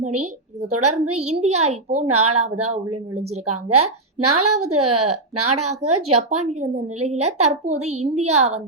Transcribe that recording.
இதை தொடர்ந்து இந்தியா இப்போ நாலாவதா உள்ள நுழைஞ்சிருக்காங்க. நாலாவது நாடாக ஜப்பான் இருந்த நிலையில தற்போது இந்தியா.